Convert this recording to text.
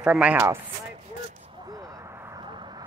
From my house.